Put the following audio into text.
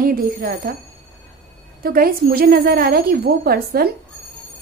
देख रहा था। तो गाइस मुझे नजर आ रहा है कि वो पर्सन।